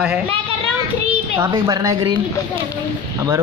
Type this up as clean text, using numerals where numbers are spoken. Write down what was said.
है। मैं कर रहा हूँ 3 पे। कहाँ पे भरना है ग्रीन? 3 पे कर रहा हूँ। हाँ, भरो।